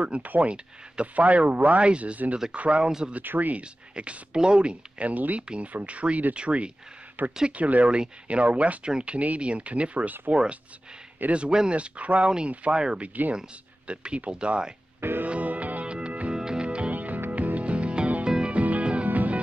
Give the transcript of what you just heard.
Certain point, the fire rises into the crowns of the trees, exploding and leaping from tree to tree, particularly in our western Canadian coniferous forests. It is when this crowning fire begins that people die.